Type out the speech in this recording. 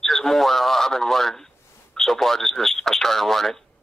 Just more, I've been running so far. Just I started running.